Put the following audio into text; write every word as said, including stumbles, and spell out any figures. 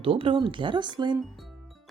Добривом для рослин.